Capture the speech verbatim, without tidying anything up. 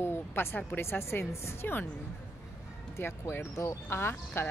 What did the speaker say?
Pasar por esa ascensión de acuerdo a cada